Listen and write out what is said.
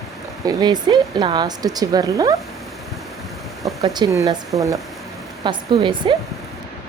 వేసి లాస్ట్ చివరిలో ఒక చిన్న స్పూను పసుపు వేసి.